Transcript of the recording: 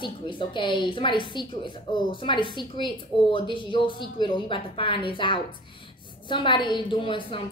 Secrets, okay? Somebody's secrets, or somebody's secrets, or this is your secret, or you about to find this out. Somebody is doing something.